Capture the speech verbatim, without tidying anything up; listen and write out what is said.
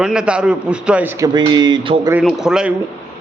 ને તારું એ પૂછતો આવીશ કે ભાઈ, છોકરીનું ખોલાયું.